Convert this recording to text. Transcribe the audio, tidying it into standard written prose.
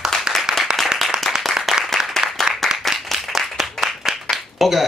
Hoge.